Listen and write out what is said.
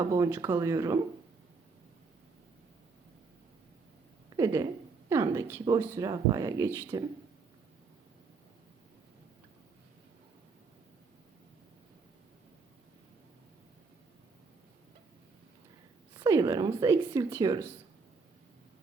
Boncuk alıyorum. Ve de yandaki boş zürafaya geçtim. Sayılarımızı eksiltiyoruz.